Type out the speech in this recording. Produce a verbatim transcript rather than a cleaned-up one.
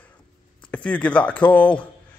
If you give that a call,